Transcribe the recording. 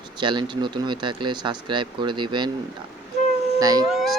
চ্যানেলটি নতুন হয়ে থাকলে সাবস্ক্রাইব করে দিবেন, লাইক।